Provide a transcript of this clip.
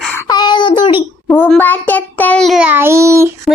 അഴകു തുടി പൂമ്പാറ്റത്തല്ലായി.